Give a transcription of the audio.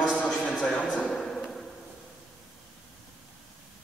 Łasce oświęcającej?